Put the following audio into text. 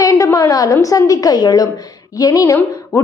வேண்டுமானாலும் சந்திக்க இயலும். எனினும்.